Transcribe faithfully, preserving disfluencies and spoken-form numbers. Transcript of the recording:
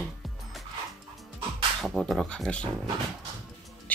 가보도록 하겠습니다.